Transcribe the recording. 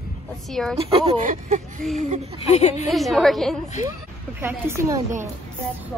Let's see yours. Oh, there's Morgan's. We're practicing our dance.